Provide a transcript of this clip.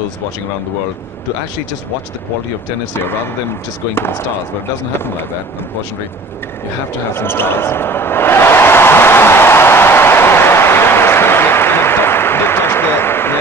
Watching around the world to actually just watch the quality of tennis here rather than just going for the stars. But it doesn't happen like that, unfortunately. You have to have some stars. Did touch the